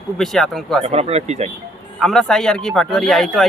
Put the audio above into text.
খুব বেশি আতঙ্ক আছে। এখন আপনারা কি চাই? আমরা চাই আর কি পাটোয়ারি আইতো।